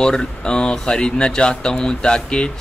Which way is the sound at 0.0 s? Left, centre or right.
Centre.